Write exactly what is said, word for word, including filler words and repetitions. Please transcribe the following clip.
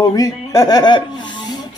Me.